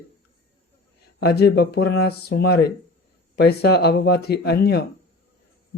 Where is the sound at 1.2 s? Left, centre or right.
Left.